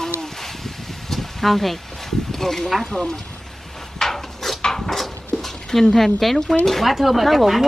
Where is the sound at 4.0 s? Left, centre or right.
Centre.